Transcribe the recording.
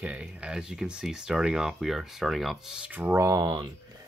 Okay, as you can see, starting off, we are starting off strong.